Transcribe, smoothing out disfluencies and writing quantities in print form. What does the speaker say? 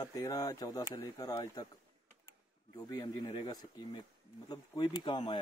13-14 से लेकर आज तक जो भी MGNREGA scheme में मतलब कोई भी काम आया।